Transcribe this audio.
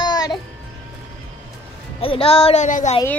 Guys.